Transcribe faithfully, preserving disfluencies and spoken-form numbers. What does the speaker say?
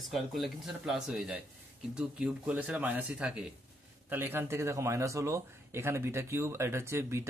Square করলে কিন্তু সেটা প্লাস হয়ে যায়, কিন্তু কিউব করলে সেটা মাইনাসই থাকে। তাহলে এখান থেকে দেখো মাইনাস হলো, এখানে বিটা কিউব, এটা হচ্ছে বিটা।